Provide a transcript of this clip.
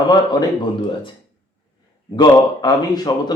আমার অনেক বন্ধু আছে। গ, আমি সমতল।